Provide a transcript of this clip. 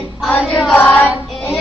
Under God,